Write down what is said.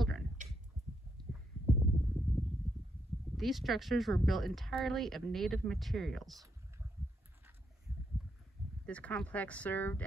These structures were built entirely of native materials. This complex served